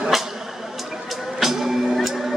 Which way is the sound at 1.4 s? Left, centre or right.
Centre.